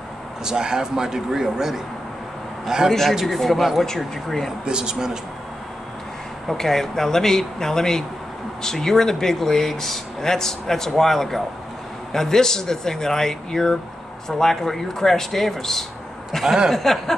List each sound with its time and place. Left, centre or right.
0.5 s speech: centre
3.1 s speech: centre
4.6 s speech: centre
6.4 s speech: centre
16.3 s a sound: centre
16.7 s speech: centre